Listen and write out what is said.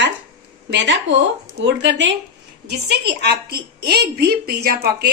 मैदा को कोट कर दें, जिससे कि आपकी एक भी पिज्जा पॉकेट।